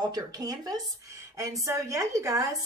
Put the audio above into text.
Altar canvas. And so, yeah, you guys.